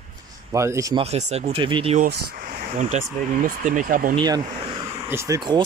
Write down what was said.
Weil ich mache sehr gute Videos und deswegen müsst ihr mich abonnieren. Ich will groß.